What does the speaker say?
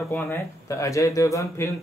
कौन है? तो अजय देवगन। फिल्म।